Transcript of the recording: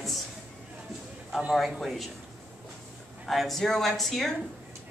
Of our equation. I have 0x here.